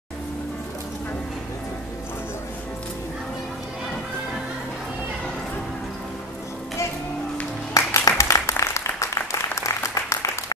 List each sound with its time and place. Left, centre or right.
7.7 s applause: left